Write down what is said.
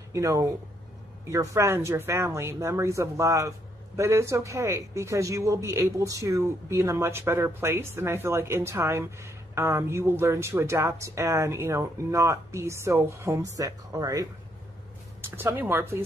You know, your friends, your family, memories of love. But it's okay because you will be able to be in a much better place. And I feel like in time, you will learn to adapt and, you know, not be so homesick. All right. Tell me more, please.